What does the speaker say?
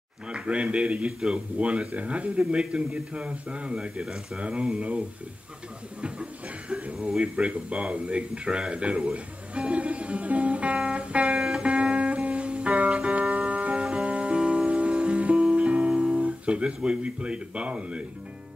My granddaddy used to wonder, say, how do they make them guitars sound like it? I said, I don't know. Oh, we break a bottleneck and try it that way. So this way we played the bottleneck.